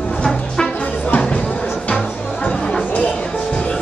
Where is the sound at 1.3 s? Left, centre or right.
Left.